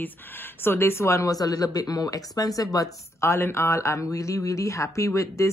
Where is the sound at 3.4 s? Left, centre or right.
Left.